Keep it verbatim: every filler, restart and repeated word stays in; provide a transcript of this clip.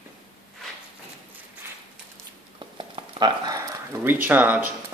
I recharge.